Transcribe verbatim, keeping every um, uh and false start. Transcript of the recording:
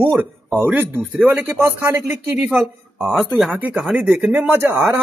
और इस दूसरे वाले के पास खाने के लिए कीवी फल। आज तो यहाँ की कहानी देखने में मजा आ रहा।